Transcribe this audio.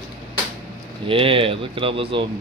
Yeah, look at all those little